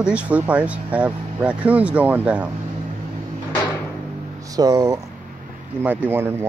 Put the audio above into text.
These flue pipes have raccoons going down. So you might be wondering